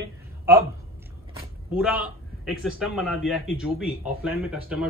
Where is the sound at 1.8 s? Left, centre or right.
Centre.